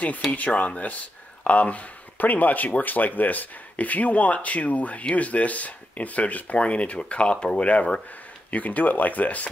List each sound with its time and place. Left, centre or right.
0.3 s speech: left